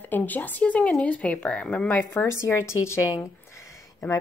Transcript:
And just using a newspaper. I remember my first year of teaching, and my